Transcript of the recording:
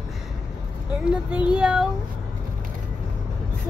In the video.